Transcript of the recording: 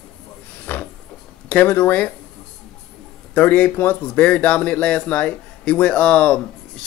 Kevin Durant, 38 points, was very dominant last night. He went.